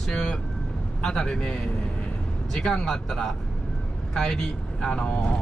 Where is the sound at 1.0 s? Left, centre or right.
Centre.